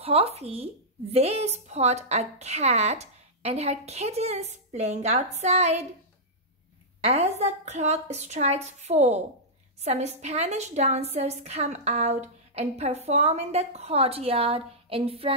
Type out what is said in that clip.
coffee, they spot a cat and her kittens playing outside. As the clock strikes 4, some Spanish dancers come out and perform in the courtyard in front.